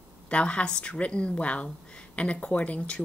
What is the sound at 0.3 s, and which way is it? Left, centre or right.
Speech, left.